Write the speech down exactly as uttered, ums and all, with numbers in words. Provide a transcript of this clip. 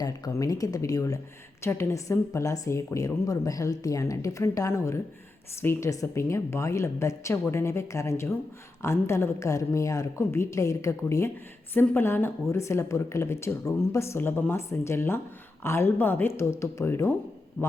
Dot com. இன்றைக்கி இந்த வீடியோவில் சட்டுன்னு சிம்பிளாக செய்யக்கூடிய ரொம்ப ரொம்ப ஹெல்த்தியான டிஃப்ரெண்ட்டான ஒரு ஸ்வீட் ரெசிபிங்க. வாயில் வச்ச உடனே கரைஞ்சிரும், அந்த அளவுக்கு அருமையாக இருக்கும். வீட்டில் இருக்கக்கூடிய சிம்பிளான ஒரு சில பொருட்களை வச்சு ரொம்ப சுலபமாக செஞ்சிடலாம். அல்வாவே தோற்று போயிடும்.